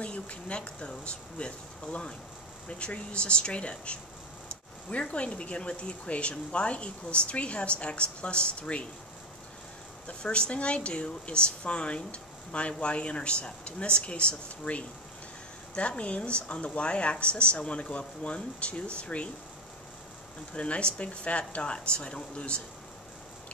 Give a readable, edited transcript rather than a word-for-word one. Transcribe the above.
You connect those with a line. Make sure you use a straight edge. We're going to begin with the equation y equals 3/2 x plus 3. The first thing I do is find my y-intercept, in this case a 3. That means on the y-axis I want to go up 1, 2, 3, and put a nice big fat dot so I don't lose it.